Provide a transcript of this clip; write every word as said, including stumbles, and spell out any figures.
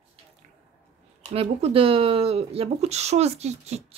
Mais beaucoup de, il y a beaucoup de choses qui, qui,